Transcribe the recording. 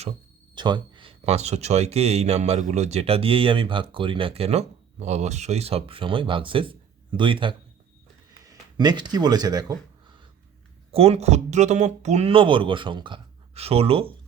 6। 506কে এই নাম্বারগুলো যেটা দিয়েই আমি ভাগ করি না কেন অবশ্যই সবসময় ভাগশেষ 2 থাকবে। নেক্সট কি বলেছে দেখো, কোন ক্ষুদ্রতম পূর্ণবর্গ সংখ্যা 16,